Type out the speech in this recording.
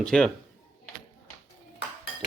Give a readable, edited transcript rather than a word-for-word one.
છે.